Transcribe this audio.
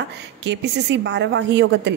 KPCC ഭാരവാഹി യോഗത്തിൽ.